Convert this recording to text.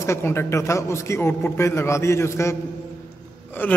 का कॉन्टेक्टर था उसकी आउटपुट पे लगा दिए, जो उसका।